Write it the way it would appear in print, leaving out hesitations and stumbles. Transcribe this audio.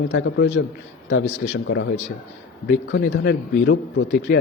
থাকা প্রয়োজন তা বিশ্লেষণ করা হয়েছে। বৃক্ষ নিধনের বিরূপ প্রতিক্রিয়া।